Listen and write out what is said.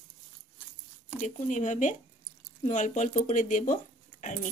দেখুন, এভাবে আমি অল্প অল্প করে দেব আর।